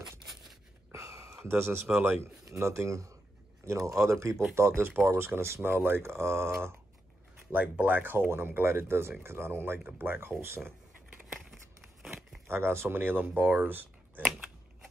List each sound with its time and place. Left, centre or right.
0.9 s a sound: right
2.4 s speech: right
7.5 s speech: centre
12.0 s tearing: centre
12.4 s speech: right